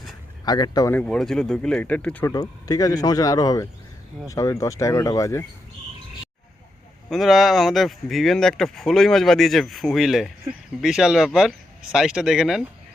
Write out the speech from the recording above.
আগেরটা অনেক বড় ছিল 2 কিলো, এটা একটু ছোট। ঠিক আছে, সমস্যা আরও হবে। সবে 10টা 11টা বাজে। বন্ধুরা, আমাদের ভিভিয়ান একটা ফলই মাছ বাঁধিয়েছে হুইলে, বিশাল ব্যাপার। সাইজটা দেখে নেন।